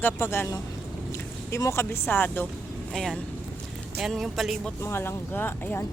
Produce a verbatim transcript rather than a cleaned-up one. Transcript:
Kapag ano, di mo kabisado. Ayan. Ayan yung palibot, mga langga. Ayan.